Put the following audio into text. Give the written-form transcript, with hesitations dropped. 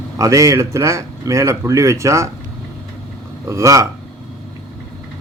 அதே எழுத்தில் மேலே புள்ளி வச்சா க.